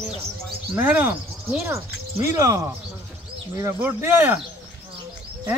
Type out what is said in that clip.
मेरा। मीरा। मीरा। मीरा वोट दे आया? हाँ।